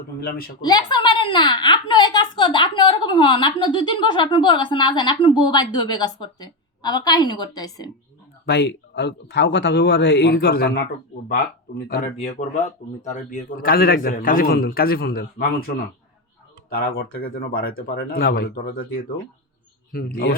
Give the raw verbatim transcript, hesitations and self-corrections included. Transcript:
তুমি মিলামেশা করবা। লেকচার মারেন না, আপনি ওই কাজ কর, আপনি ওরকম হন, আপনি দুই তিন বছর আপনার বউর কাছে না যান, আপনি বউ বাধ্য হবে কাজ করতে, আবার কাহিনী করতে আইছেন। ভাই আর ফাও কথা কইব আর এই করে দেন। নাটক বাদ, তুমি তারে বিয়ে করবা, তুমি তারে বিয়ে করবা। ঠিক কাজে রাখ দেন, আছে? মামুন, কাজে ফোন দেন, কাজে ফোন দেন। মামুন শোনো, তারা ঘর থেকে যেন বাড়াইতে পারে না, না ভাই। ঘরের দরজা দিয়ে দাও। হুম। দিয়ে।